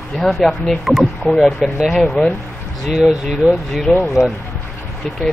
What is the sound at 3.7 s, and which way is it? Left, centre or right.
Speech, centre.